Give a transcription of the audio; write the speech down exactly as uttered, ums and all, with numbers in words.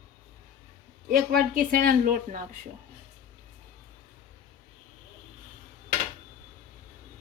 એક વાટકી ચણાનો લોટ નાખશું.